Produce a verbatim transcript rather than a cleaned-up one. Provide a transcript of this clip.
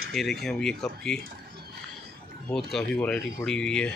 ये देखें अब ये कप की बहुत काफ़ी वैरायटी पड़ी हुई है।